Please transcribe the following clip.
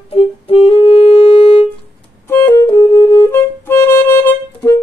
(no speech)